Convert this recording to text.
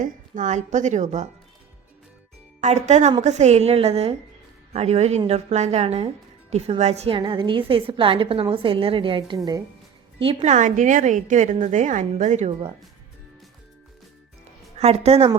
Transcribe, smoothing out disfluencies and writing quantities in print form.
40 രൂപ. അടുത്തത് നമുക്ക് സെയിലിനുള്ളത് അടിപൊളി ഇൻഡോർ പ്ലാന്റ് ആണ്, ടിഫിൻ ബാച്ചിയാണ്. അതിന്റെ ഈ സൈസ് പ്ലാന്റ് ഇപ്പോൾ നമുക്ക് സെയിലിന് റെഡി ആയിട്ടുണ്ട്. ഈ പ്ലാന്റിന് റേറ്റ് വരുന്നത് 50 രൂപ. അടുത്തത് നമുക്ക്